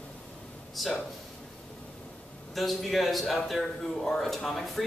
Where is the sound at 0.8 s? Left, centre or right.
Centre.